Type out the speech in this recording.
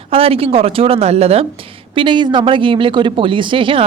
അതായിരിക്കും കുറച്ചുകൂടെ നല്ലത്. പിന്നെ ഈ നമ്മുടെ ഗെയിമിലേക്ക് ഒരു പോലീസ് സ്റ്റേഷൻ.